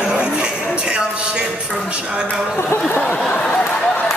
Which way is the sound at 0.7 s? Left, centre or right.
Centre.